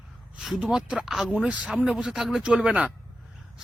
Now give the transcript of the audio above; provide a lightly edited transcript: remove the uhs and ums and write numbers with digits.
শুধুমাত্র আগুনের সামনে বসে থাকলে চলবে না।